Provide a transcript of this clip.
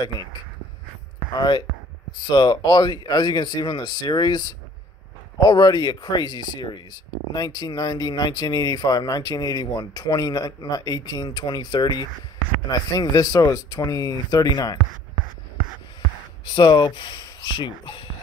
Technique. Alright, so as you can see from the series, already a crazy series. 1990, 1985, 1981, 2018, 2030, and I think this throw is 2039. So, shoot.